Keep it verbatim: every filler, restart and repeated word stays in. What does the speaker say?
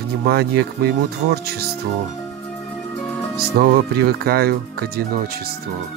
Внимание к моему творчеству. Снова привыкаю к одиночеству.